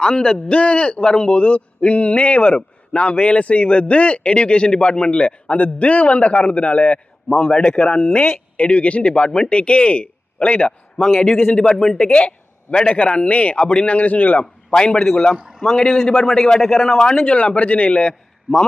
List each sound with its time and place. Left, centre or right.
0.0 s a man's voice: centre
7.3 s a man's voice: centre; by 14.4 s left
14.7 s a man's voice: centre
17.2 s a man's voice: left